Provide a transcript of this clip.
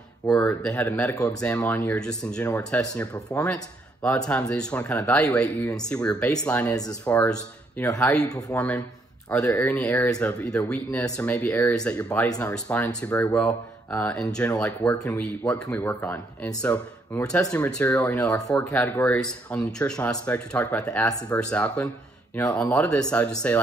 where they had a medical exam on you or just in general testing your performance. A lot of times they just want to kind of evaluate you and see where your baseline is as far as, you know, how are you performing? Are there any areas of either weakness or maybe areas that your body's not responding to very well in general, like what can we work on? And so when we're testing material, you know, our four categories on the nutritional aspect, we talked about the acid versus alkaline. You know, on a lot of this, I would just say